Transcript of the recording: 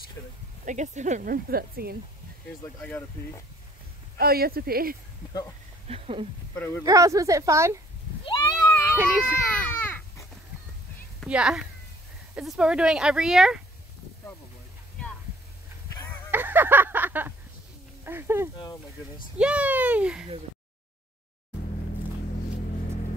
Just kidding. I guess I don't remember that scene. He's like, I gotta pee. Oh, you have to pee? No. But I would. Girls, was it fun? Yeah! Can you... Yeah. Is this what we're doing every year? Probably. No. Oh my goodness. Yay!